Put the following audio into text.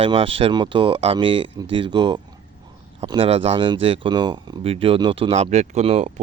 মাসের মতো আমি দীর্ঘ, আপনারা জানেন যে কোনো ভিডিও নতুন আপডেট কোনো।